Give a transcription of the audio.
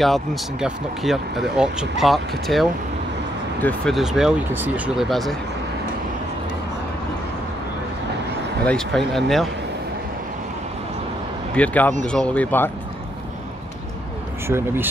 Gardens in Giffnock here at the Orchard Park Hotel. Do food as well, you can see it's really busy. A nice pint in there. Beer garden goes all the way back. Showing a wee